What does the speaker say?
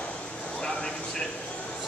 Stop, make him sit.